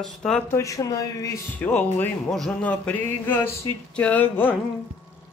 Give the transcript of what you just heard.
Достаточно веселый, можно пригасить огонь.